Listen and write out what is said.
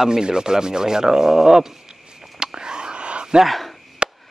Amin ya rabbal alamin ya Allah ya Rabb. Nah.